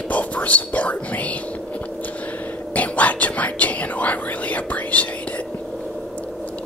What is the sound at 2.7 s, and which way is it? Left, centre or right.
Whispering, left.